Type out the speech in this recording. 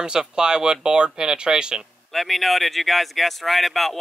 Of plywood board penetration. Let me know, did you guys guess right about